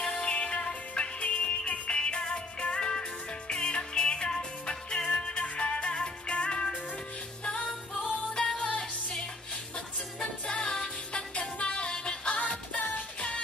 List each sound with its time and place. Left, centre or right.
0.0 s music: left
8.4 s music: centre
10.4 s music: left
12.7 s music: left